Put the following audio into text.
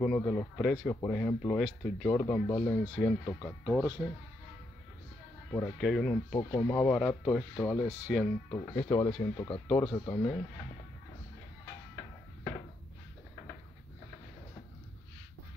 Uno de los precios, por ejemplo, este Jordan vale en 114. Por aquí hay uno un poco más barato, este vale 114 también.